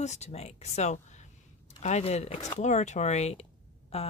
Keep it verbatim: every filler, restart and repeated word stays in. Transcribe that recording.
To make. So I did exploratory uh,